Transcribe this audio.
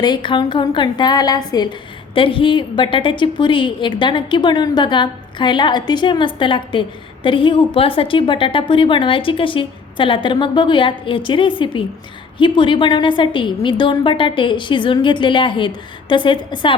खाऊन खाऊन कंटाळा आला असेल तर ही बटाट्याची पुरी एकदा नक्की बनवून बघा, खायला अतिशय मस्त लागते. तर ही उपवासाची बटाटा पुरी बनवायची कशी, चला तर मग बघूयात याची रेसिपी. ही पुरी बनवण्यासाठी मी 2 बटाटे शिजवून घेतलेले आहेत, तसेच.